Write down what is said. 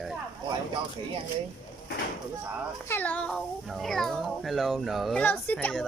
Con lại con cho khỉ ăn đi. Đừng có sợ. Hello. Nữa. Hello. Hello nữa. Hello, xin chào.